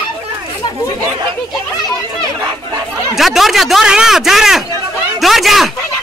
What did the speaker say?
जा दौड़ जा, दौड़, हाँ जा रे, दौड़ जा।